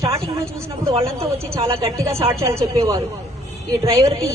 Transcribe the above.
Starting లో చూసినప్పుడు వాళ్ళంతా వచ్చి చాలా గట్టిగా సాక్ష్యాలు చెప్పేవారు. ఈ డ్రైవర్ కి.